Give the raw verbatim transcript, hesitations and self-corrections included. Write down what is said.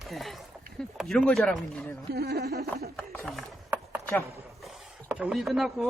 네. 이런 걸 잘하고 있네, 내가. 자, 자, 자, 우리 끝났고.